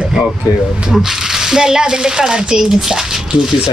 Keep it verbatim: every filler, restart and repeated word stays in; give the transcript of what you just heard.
Okay okay. ഇതെല്ലാം അതിന്റെ colour ചേഞ്ചസാ. Two piece.